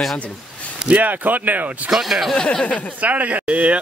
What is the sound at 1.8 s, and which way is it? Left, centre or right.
Speech, centre.